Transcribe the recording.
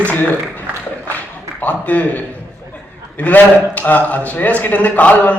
பார்த்து இது வேற. அது ஸ்ரேயஸ் கிட்ட இருந்து கால் வந்து.